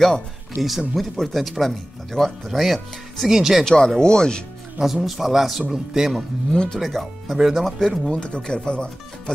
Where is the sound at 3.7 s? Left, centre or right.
Centre.